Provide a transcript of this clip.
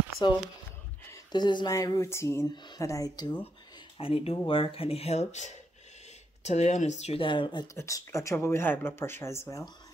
So this is my routine that I do, and it do work and it helps. To tell you honest truth, I trouble with high blood pressure as well.